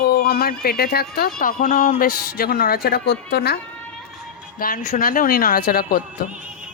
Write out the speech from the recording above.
ও আমার পেটে থাকতো তখনও বেশ, যখন নড়াচড়া করতো না, গান শোনালে উনি নড়াচড়া করতো।